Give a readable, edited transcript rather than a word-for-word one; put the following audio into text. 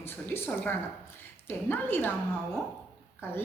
சொல்லி சொல்கிறாங்க. தெனாலிராமாவும்.